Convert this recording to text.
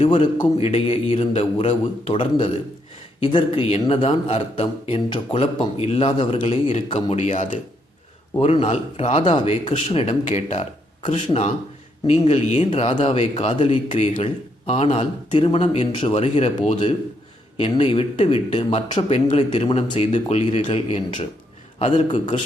இருவருக்கும் இடையே இருந்த உறவு தொடர்ந்தது. இதற்கு என்னதான் அர்த்தம் என்ற குழப்பம் இல்லாதவர்களே இருக்க முடியாது. ஒரு நாள் ராதாவே கிருஷ்ணரிடம் கேட்டார், கிருஷ்ணா, நீங்கள் ஏன் ராதாவை காதலிக்கிறீர்கள்? ஆனால் திருமணம் என்று வருகிற போது என்னை விட்டுவிட்டு மற்ற பெண்களை திருமணம் செய்து கொள்கிறீர்கள் என்று. அதற்கு